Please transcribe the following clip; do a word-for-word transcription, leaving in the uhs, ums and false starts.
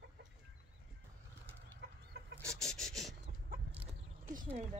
کش نمی‌ده.